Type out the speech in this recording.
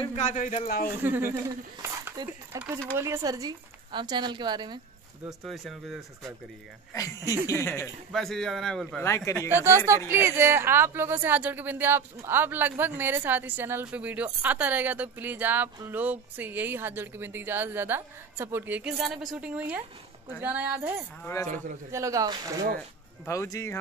कहा था इधर लाओ। तो कुछ बोलिए सर जी आप चैनल के बारे में। दोस्तों इस चैनल को जरूर सब्सक्राइब करिएगा। बस ये ज़्यादा ना बोल पाया। लाइक करिएगा, तो दोस्तों प्लीज आप लोगों से हाथ जोड़ के विनती, आप लगभग मेरे साथ इस चैनल पे वीडियो आता रहेगा, तो प्लीज आप लोग से यही हाथ जोड़ के विनती, ज़्यादा से ज़्यादा सपोर्ट कीजिए। किस गाने पे शूटिंग हुई है, कुछ गाना याद है? चलो चलो चलो गाओ। चलो। भौजी।